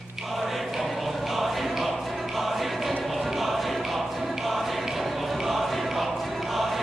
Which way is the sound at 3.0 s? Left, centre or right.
Centre.